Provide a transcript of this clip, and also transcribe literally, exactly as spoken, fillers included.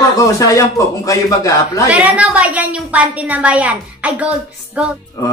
Oh, sayang po kung kayo mag-a-apply. Pero na ba yan yung panty na bayan? Ay, gold, gold. Oh.